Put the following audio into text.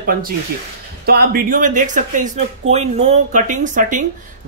Punching की। तो आप वीडियो में देख सकते हैं इसमें कोई no cutting shutting.